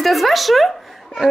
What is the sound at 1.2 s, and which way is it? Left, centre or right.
Speech, centre.